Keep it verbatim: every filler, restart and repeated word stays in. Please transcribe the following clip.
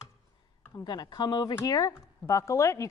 I'm gonna come over here, buckle it. You